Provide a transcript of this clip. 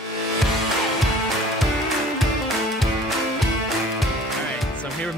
All right, so I'm here with